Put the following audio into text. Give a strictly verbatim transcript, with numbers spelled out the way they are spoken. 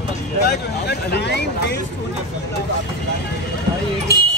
का जो है ना टाइम वेस्ट होने के अलावा।